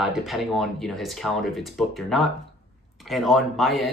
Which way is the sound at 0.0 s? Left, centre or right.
Centre.